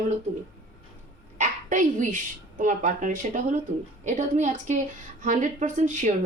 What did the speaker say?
হলো তুমি। একটাই উইশ তোমার পার্টনারের, সেটা হলো তুমি। এটা তুমি আজকে 100% শিওর।